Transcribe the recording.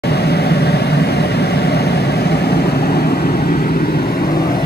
(no speech)